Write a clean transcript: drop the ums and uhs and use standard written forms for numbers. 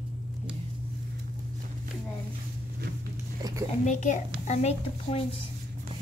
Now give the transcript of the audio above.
And then I make the points.